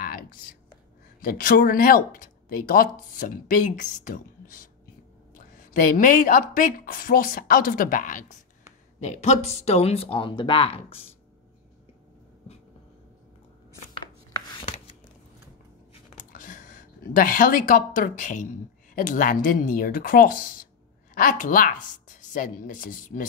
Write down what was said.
The children helped. They got some big stones. They made a big cross out of the bags. They put stones on the bags. The helicopter came. It landed near the cross. At last, said Mrs.